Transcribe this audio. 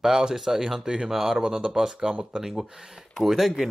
Pääosissa ihan tyhmää, arvotonta paskaa, mutta niinku kuitenkin.